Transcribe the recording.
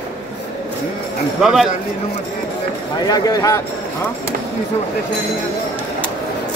تفضل. هيا كيف الحال؟ ها؟